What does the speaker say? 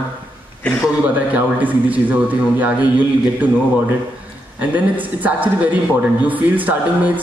तुमको भी पता है क्या उल्टी सीधी चीज़ें होती होंगी आगे, you will get to know about it. And then it's actually very important. You feel starting में.